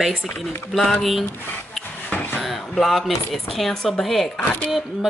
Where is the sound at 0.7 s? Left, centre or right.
Centre.